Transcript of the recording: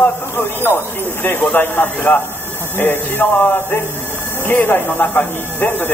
くぐりの神事でございますが、茅の輪境内の中に全部で。